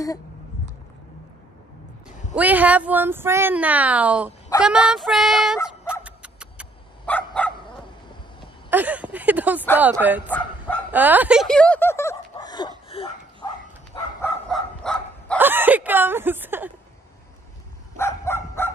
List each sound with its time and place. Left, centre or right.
2.3 s speech: centre
6.0 s dog: centre
8.6 s speech: centre
10.9 s a sound: centre
14.2 s bow-wow: centre
17.9 s bow-wow: centre